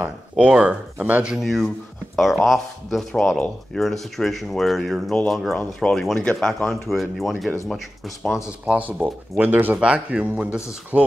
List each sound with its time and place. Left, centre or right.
0.0 s speech: centre
1.3 s speech: centre
8.6 s speech: right
9.8 s speech: centre